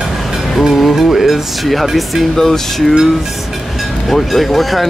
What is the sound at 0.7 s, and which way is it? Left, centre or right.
Music, centre.